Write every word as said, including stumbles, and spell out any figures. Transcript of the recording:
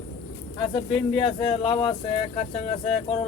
আছে ভেন্ডি আছে, লাউ আছে, কাঁচাং আছে, করলা।